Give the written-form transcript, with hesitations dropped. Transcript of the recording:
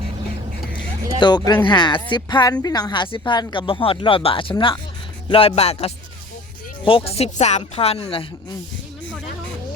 โตกหนึ่ง 50,000 พี่น้อง 50,000 ก็บ่ฮอด 100 บาทซ้ำเนาะ 100 บาทก็ 63,000 น่ะ นี่มันบ่ได้ฮอด